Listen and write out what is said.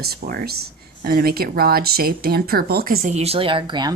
Spores. I'm going to make it rod-shaped and purple because they usually are gram.